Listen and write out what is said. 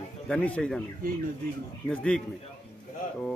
धनी सईदा में, यही नज़दीक में। तो।